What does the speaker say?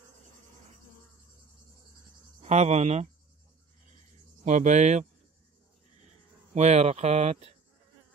حضنة وبيض ويرقات.